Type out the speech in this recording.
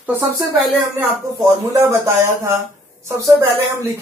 तो सबसे पहले हमने आपको फॉर्मूला बताया था। सबसे पहले हम लिखे।